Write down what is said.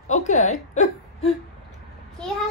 Okay. Do you have